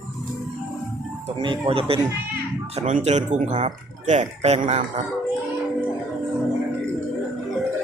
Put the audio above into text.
ตรงนี้ก็จะเป็น ถนนเจริญกรุงครับ แยกแปลงนามครับ